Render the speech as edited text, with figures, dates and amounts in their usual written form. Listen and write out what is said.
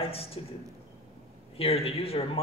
To here the user.